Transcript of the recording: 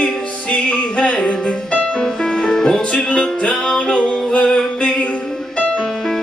See Annie, won't you look down over me?